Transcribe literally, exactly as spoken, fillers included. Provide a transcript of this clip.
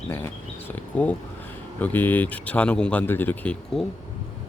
네, 써 있고 여기 주차하는 공간들 이렇게 있고.